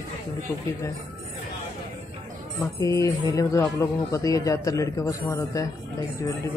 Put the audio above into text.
Cookies हैं। बाकी मेले में तो आप लोगों को पता ही है, ज़्यादातर लड़कियों का सामान होता है, लाइक ज्वेलरी।